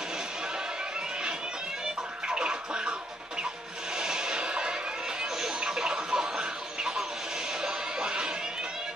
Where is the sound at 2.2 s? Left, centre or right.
Right.